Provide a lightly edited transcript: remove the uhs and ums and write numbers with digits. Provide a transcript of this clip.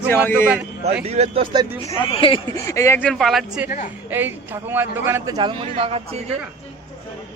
ডিমের দশটায় ডিম। এই একজন পালাচ্ছে, এই ঠাকুমার দোকানে তো ঝালমুড়ি মাখাচ্ছে এই যে।